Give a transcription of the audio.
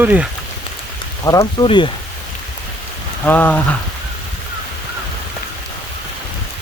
소리, 바람 소리. 아.